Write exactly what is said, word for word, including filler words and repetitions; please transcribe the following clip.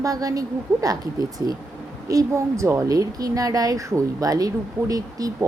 বাগানে ঘুঘু ডাকিতেছে এবং জলের কিনারায় শৈবালের উপর একটি।